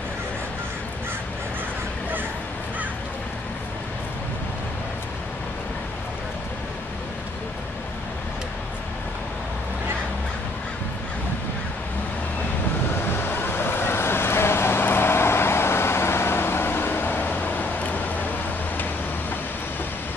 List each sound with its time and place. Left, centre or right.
13.1 s vehicle: left